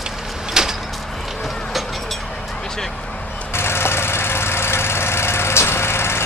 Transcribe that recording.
Rysiek.